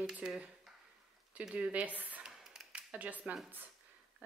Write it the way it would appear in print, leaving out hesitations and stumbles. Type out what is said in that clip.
To do this adjustment.